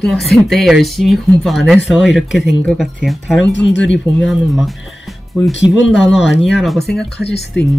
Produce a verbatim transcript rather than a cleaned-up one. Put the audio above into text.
고등학생 때 열심히 공부 안 해서 이렇게 된 것 같아요. 다른 분들이 보면은 막 뭐 기본 단어 아니야? 라고 생각하실 수도 있는데.